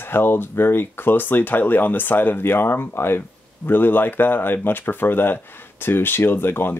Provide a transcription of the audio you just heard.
Held very closely, tightly on the side of the arm. I really like that. I much prefer that to shields that go on the